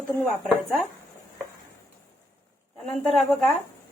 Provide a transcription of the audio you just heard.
तुम्ही वापरायचा. त्यानंतर हा बघा.